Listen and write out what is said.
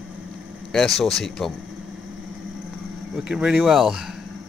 Air source heat pump. Working really well.